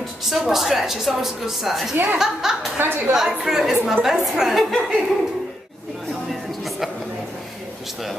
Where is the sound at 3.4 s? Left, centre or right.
Centre.